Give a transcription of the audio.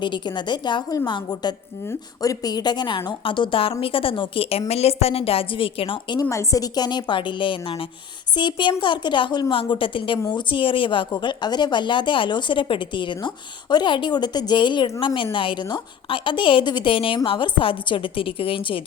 ിരിക്കുന്നത് രാഹുൽ മാങ്കൂട്ടത്തിൽ ഒരു പീഡകനാണോ അതോ ധാർമ്മികത നോക്കി MLA സ്ഥാനം രാജിവെക്കണോ, ഇനി മത്സരിക്കാനേ പാടില്ലേ എന്നാണ്. CPMകാർക്ക് രാഹുൽ മാങ്കൂട്ടത്തിന്റെ മൂർച്ചയേറിയ വാക്കുകൾ അവരെ വല്ലാതെ അലോസരപ്പെടുത്തിയിരുന്നു. ഒരടി കൊടുത്ത് ജയിലിടണമെന്നായിരുന്നു. അത് ഏതു വിധേനയും അവർ സാധിച്ചെടുത്തിരിക്കുകയും ചെയ്തു.